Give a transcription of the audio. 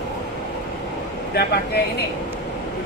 Udah pakai ini.